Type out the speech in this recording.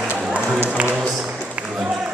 What do they call those? They're like.